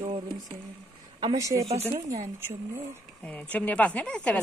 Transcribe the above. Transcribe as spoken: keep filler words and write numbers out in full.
Yoğurdunu severim. Ama şeye basıyorsun yani çömleğe. Ee, çömleğe basmıyor, ben severim.